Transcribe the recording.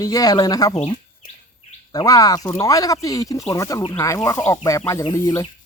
นี่แย่เลยนะครับผม แต่ว่าส่วนน้อยนะครับที่ชิ้นส่วนเขาจะหลุดหายเพราะว่าเขาออกแบบมาอย่างดีเลย